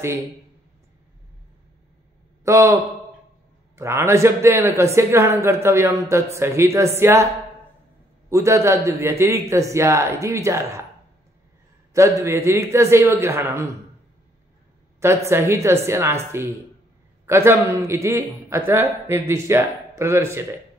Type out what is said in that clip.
तो प्राणशब्देन कस्य ग्रहणं कर्तव्यं, तत्सहितस्य उत तद्व्यतिरिक्तस्य इति विचारः। तद्व्यतिरिक्तस्यैव ग्रहणं, तत्सहितस्य नास्ति। कथम् इति अत्र निर्दिश्य प्रदर्श्यते।